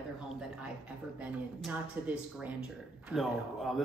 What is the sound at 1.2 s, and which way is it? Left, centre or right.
A man's voice, centre.